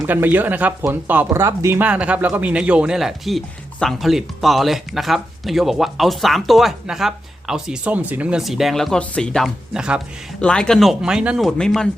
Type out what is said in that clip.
กันมาเยอะนะครับ ผลตอบรับดีมากนะครับ แล้วก็มีนโยเนี่ยแหละที่สั่งผลิตต่อเลยนะครับนโยบอกว่าเอา 3 ตัวนะครับ เอาสีส้มสีน้ำเงินสีแดงแล้วก็สีดำนะครับ ลายกระหนกไหมนะหนวดไม่มั่น